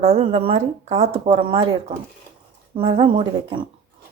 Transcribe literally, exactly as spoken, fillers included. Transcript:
இந்த மாதிரி காற்று போகிற மாதிரி இருக்கணும். இந்த மாதிரி தான் மூடி வைக்கணும்.